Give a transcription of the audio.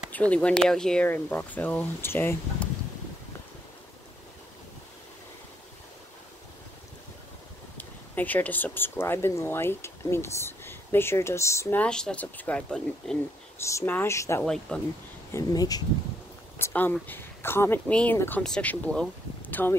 It's really windy out here in Brockville today. Make sure to subscribe and like. I mean, make sure to smash that subscribe button and smash that like button, and make sure, comment me in the comment section below. Tell me.